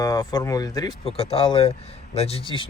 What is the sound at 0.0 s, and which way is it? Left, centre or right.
Speech, centre.